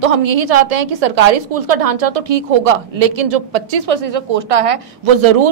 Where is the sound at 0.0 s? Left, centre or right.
Right.